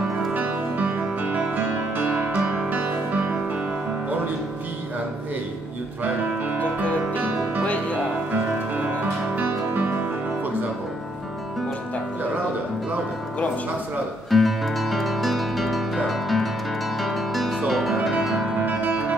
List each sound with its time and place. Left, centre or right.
0.3 s music: right
1.6 s music: right
7.6 s music: left
8.3 s music: right
14.3 s music: centre
18.7 s music: right